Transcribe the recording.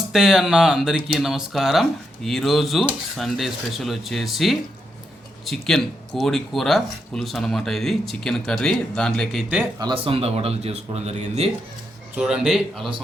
నమస్తే అన్న, అందరికీ నమస్కారం. ఈరోజు సండే స్పెషల్ వచ్చేసి చికెన్ కోడి కూర పులుసు అనమాట. ఇది చికెన్ కర్రీ. దాంట్లోకైతే అలసంద వడలు చేసుకోవడం జరిగింది. చూడండి, అలసంద.